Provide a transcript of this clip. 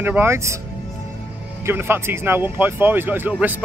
The rides. Given the fact he's now 1.4, he's got his little wristband.